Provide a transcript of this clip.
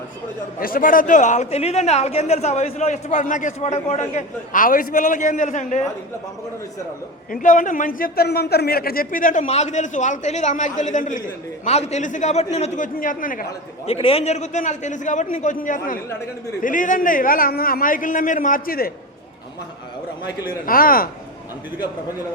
ఇష్టపడొద్దు, వాళ్ళకి తెలియదండి. వాళ్ళకేం తెలుసు ఆ వయసులో ఇష్టపడడానికి ఇష్టపడకపోవడానికి? ఆ వయసు పిల్లలకి ఏం తెలుసు అండి? ఇంట్లో పంపకుండా ఇస్తారు వాళ్ళు. ఇంట్లో అంటే మంచి చెప్తారని పంపుతారు. మీరు ఇక్కడ చెప్పేది అంటే మాకు తెలుసు, వాళ్ళకి తెలియదు, అమ్మాయికి తల్లిదండ్రులకి. మాకు తెలుసు కాబట్టి నేను వచ్చి క్వశ్చన్ చేస్తున్నాను. ఇక్కడ ఏం జరుగుతుందో నాకు తెలుసు కాబట్టి నేను క్వశ్చన్ చేస్తున్నాను. వెళ్ళి అడగండి మీరు. తెలియదండి. ఇవాళ అమాయకులనే మీరు మార్చేది. అమ్మ ఎవరు అమాయకులు లేరండి. అంత ఇదిగా ప్రపంచంలో.